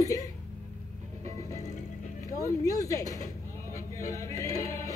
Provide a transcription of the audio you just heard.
No music.